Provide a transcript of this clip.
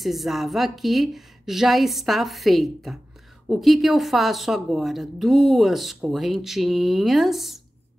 Precisava aqui, já está feita. O que que eu faço agora? Duas correntinhas.